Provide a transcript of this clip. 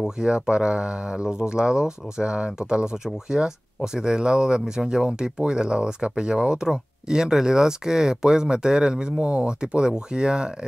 Bujía para los dos lados, o sea, en total las 8 bujías, o si del lado de admisión lleva un tipo y del lado de escape lleva otro. Y en realidad es que puedes meter el mismo tipo de bujía.